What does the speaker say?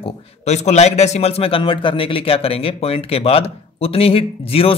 तो इसको like decimals में कन्वर्ट करने के लिए क्या करेंगे, पॉइंट के बाद उतनी ही जीरोस।